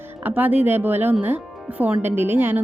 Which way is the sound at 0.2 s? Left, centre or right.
Right.